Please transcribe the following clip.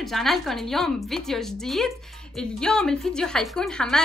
رجعنا لكم اليوم بفيديو جديد. اليوم الفيديو حيكون حماس.